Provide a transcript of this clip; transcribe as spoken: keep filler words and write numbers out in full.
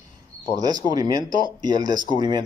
Por descubrimiento y el descubrimiento.